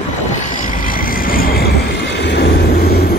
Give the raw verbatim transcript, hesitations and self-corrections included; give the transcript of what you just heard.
(no speech)